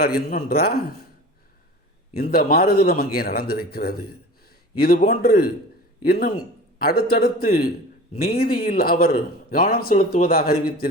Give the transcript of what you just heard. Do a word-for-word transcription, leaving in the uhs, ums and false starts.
இன்னொன்றா? இந்த மாறுதலும் அங்கே நடந்திருக்கிறது. இதுபோன்று இன்னும் அடுத்தடுத்து நீதியில் அவர் கவனம் செலுத்துவதாக அறிவித்திருக்கிறார்.